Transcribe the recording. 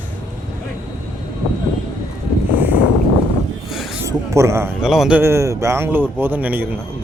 சூப்பருங்க. இதெல்லாம் வந்து பெங்களூர் போகுதுன்னு நினைக்கிறேங்க.